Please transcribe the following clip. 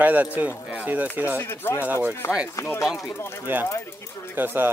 Try that too. Yeah. See how that works. Right, no bumping. Yeah, because.